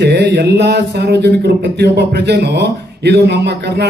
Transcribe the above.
ಎಲ್ಲಾ ಸಾರ್ವಜನಿಕರು, ಪ್ರತಿಯೊಬ್ಬ ಪ್ರಜೆನೂ ಇದು ನಮ್ಮ ಕರ್ನಾಟಕ.